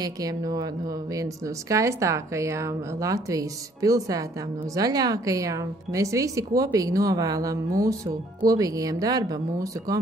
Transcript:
No vienas no skaistākajām Latvijas pilsētām, no zaļākajām. Mēs visi kopīgi novēlam mūsu kopīgajam darbam, mūsu